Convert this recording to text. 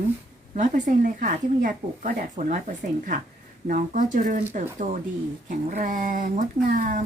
100%เลยค่ะ ที่คุณยายปลูกก็แดดฝน100%ค่ะ น้องก็เจริญเติบโตดี แข็งแรงงดงาม